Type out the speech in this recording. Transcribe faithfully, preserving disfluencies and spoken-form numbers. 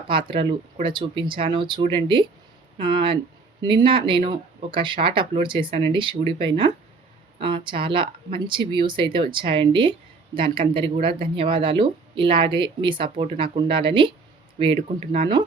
పాత్రలు కూడా చూపించాను, చూడండి. నిన్న నేను ఒక షార్ట్ అప్లోడ్ చేశానండి శివుడి పైన. చాలా మంచి వ్యూస్ అయితే వచ్చాయండి. దానికి అందరికీ కూడా ధన్యవాదాలు. ఇలాగే మీ సపోర్ట్ నాకు ఉండాలని వేడుకుంటున్నాను.